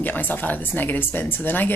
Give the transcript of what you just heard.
Get myself out of this negative spin. So then I get